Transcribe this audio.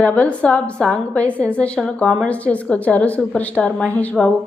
Rebel Saab song pi sensational comments చేసుకొచ్చారు super star Mahesh Babu.